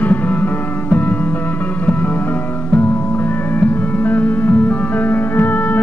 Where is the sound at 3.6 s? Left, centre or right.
Left.